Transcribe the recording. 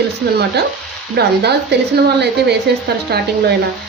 తెలుస్తుంది అనమాట. ఇప్పుడు అందాజు తెలిసిన వాళ్ళు అయితే వేసేస్తారు స్టార్టింగ్లో అయినా.